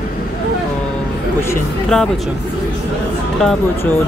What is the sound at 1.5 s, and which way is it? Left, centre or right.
Speech, centre.